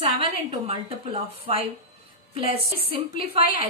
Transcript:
7 into multiple of 5 plus simplify.